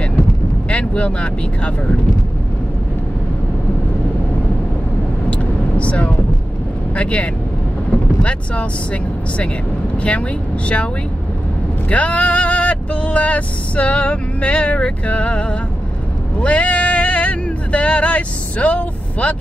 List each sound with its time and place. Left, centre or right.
0.7 s speech: left
5.3 s vehicle: left
7.0 s speech: left
11.9 s speech: left
16.3 s a sound: left